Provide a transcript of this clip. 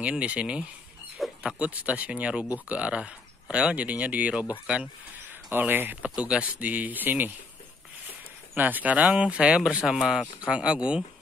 Di sini takut stasiunnya rubuh ke arah rel, jadinya dirobohkan oleh petugas di sini. Nah, sekarang saya bersama Kang Agung.